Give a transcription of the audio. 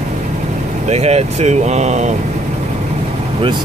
They had to